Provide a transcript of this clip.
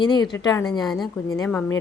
ഇങ്ങനെ ഇട്ടിട്ടാണ് ഞാൻ കുഞ്ഞിനെ മമ്മിയുടെ.